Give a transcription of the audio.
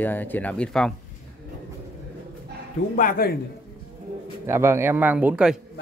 Triển lãm Yên Phong. Chú cũng 3 cây này. Dạ vâng, em mang 4 cây.